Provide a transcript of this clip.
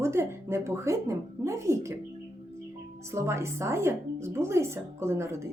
Буде непохитним навіки. Слова Ісая збулися, коли народився.